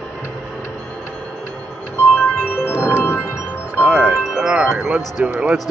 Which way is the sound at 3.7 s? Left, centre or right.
Right.